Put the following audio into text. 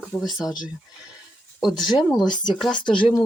Повисаджую. От жимолость, якраз то жимолость.